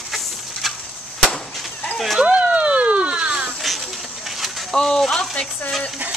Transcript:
Woo! Oh. I'll fix it.